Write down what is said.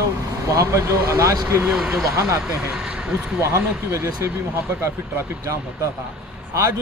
वहाँ पर जो अनाज के लिए जो वाहन आते हैं उस वाहनों की वजह से भी वहाँ पर काफ़ी ट्रैफिक जाम होता था। आज।